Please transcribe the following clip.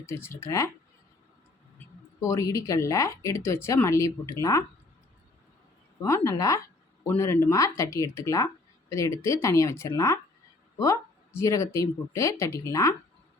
எடுத்து வச்சுருக்கிறேன். இப்போ ஒரு இடிக்கல்லில் எடுத்து வச்ச மல்லியை போட்டுக்கலாம். இப்போ நல்லா ஒன்று ரெண்டுமா தட்டி எடுத்துக்கலாம். இதை எடுத்து தனியாக வச்சிடலாம். இப்போது ஜீரகத்தையும் போட்டு தட்டிக்கலாம்.